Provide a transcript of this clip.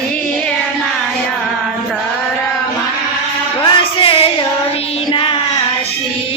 એના અંતરમાં વસે અવિનાશી.